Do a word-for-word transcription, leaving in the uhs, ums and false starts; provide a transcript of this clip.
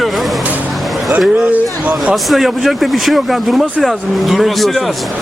Ee, aslında yapacak da bir şey yok. Yani durması lazım. Ne diyorsunuz? Durması lazım.